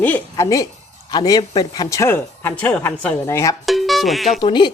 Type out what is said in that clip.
อันนี้เป็นพันเชอร์พันเซอร์นะครับ ส่วนเจ้าตัวนี้